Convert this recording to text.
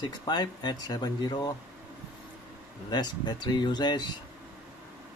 65870, less battery usage.